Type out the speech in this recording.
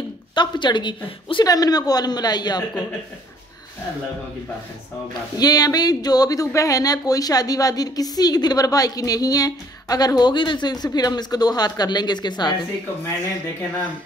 तप चढ़ गई, उसी टाइम मैंने कॉल मिलाई है आपको। लोगों की बात है, सब बात। ये है भाई, जो भी तू बहन है, कोई शादी वादी किसी की दिलबर भाई की नहीं है। अगर होगी तो फिर हम इसको दो हाथ कर लेंगे इसके साथ। ऐसे को मैंने देखे ना।